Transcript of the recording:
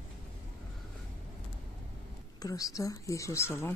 Burası da yeşil salon.